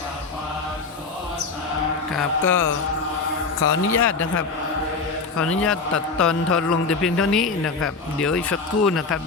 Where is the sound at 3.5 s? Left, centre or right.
Left.